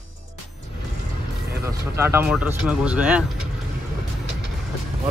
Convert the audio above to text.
ये दोस्तों टाटा मोटर्स में घुस गए हैं।